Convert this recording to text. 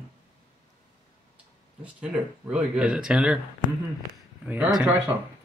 It's tender. Really good. Is it tender? Mm-hmm. I'm gonna try some.